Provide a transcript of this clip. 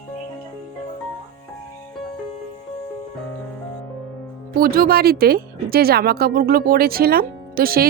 পুজো বাড়িতে যে জামা কাপড়গুলো পরেছিলাম, তো সেই